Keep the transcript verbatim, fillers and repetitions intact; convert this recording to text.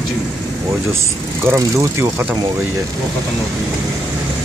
जी। वो जो गर्म लू थी वो ख़त्म हो गई है। वो ख़त्म हो गई है।